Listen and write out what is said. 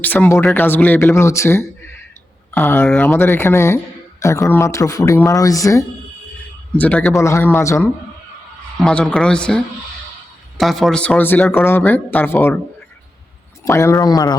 Gypsum বোর্ডের কাজগুলো available হচ্ছে। আর আমাদের এখানে এখন মাত্র ফুটিং মারা হয়েছে, যেটাকে বলা হয় মাজন মাজন করা হয়েছে। তারপর সল সিলার করা হবে, তারপর ফাইনাল রং মারা।